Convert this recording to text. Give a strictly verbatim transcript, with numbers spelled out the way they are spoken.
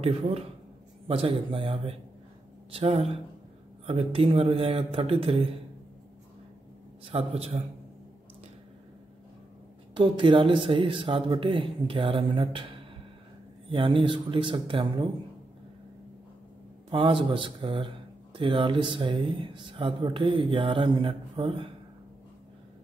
Forty four बचा कितना यहाँ पे चार, अब ये तीन बार हो जाएगा थर्टी थ्री, सात बचा तो तिरालीस सही सात बटे ग्यारह मिनट, यानी इसको लिख सकते हैं हम लोग पाँच बजकर तिरालीस सही सात बटे ग्यारह मिनट पर।